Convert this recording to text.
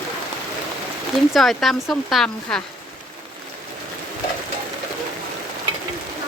ยิงจอยตำส้มตำค่ะ